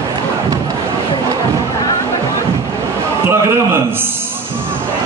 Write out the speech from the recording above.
Programas.